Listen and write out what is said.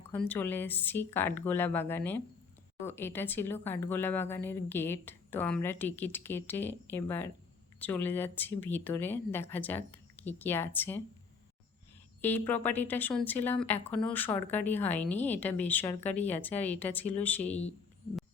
এখন চলে এসেছি কাঠগোলা বাগানে। তো এটা ছিল কাঠগোলা বাগানের গেট। তো আমরা টিকিট কেটে এবার চলে যাচ্ছি ভিতরে, দেখা যাক কি কি আছে। এই প্রপার্টিটা শুনছিলাম এখনও সরকারি হয়নি, এটা বেসরকারি আছে। আর এটা ছিল সেই।